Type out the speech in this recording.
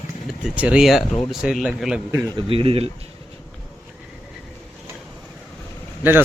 അടുത്ത് ചെറിയ റോഡ് സൈഡിലൊക്കെയുള്ള വീടുകൾ. നല്ല.